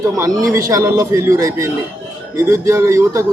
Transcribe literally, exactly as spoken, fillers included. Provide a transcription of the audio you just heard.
అన్ని విషయాలలో ఫెయిల్యూర్ అయిపోయింది. నిరుద్యోగ యువతకు.